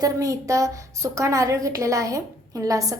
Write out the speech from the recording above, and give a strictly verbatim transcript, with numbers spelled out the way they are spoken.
तर मी इथं सुका नारळ घेतलेला आहे. ह्यांना असं.